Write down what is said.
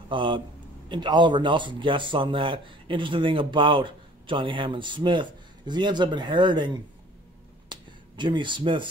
And Oliver Nelson guests on that. Interesting thing about Johnny Hammond Smith is he ends up inheriting Jimmy Smith's